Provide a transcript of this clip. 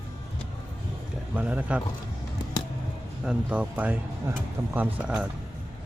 แกะมาแล้วนะครับ ขั้นต่อไปทำความสะอาด